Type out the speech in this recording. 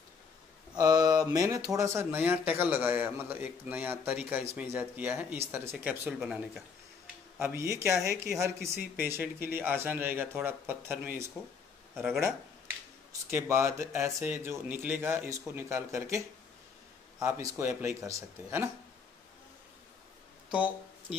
मैंने थोड़ा सा नया टैकल लगाया है, मतलब एक नया तरीका इसमें ईजाद किया है इस तरह से कैप्सूल बनाने का। अब ये क्या है कि हर किसी पेशेंट के लिए आसान रहेगा। थोड़ा पत्थर में इसको रगड़ा, उसके बाद ऐसे जो निकलेगा इसको निकाल करके आप इसको अप्लाई कर सकते हैं, है ना। तो।